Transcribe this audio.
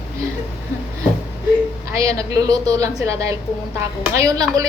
Ayan, nagluluto lang sila dahil pumunta ako. Ngayon lang ulit.